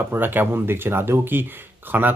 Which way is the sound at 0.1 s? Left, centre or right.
Right.